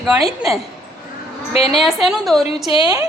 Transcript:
ગણિત ને? બેને આ શેનું દોર્યું છે?